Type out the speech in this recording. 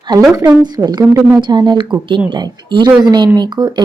Hello friends, welcome to my channel cooking life. ఈరోజు నేను మీకు